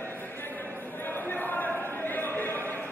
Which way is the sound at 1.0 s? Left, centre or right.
Left.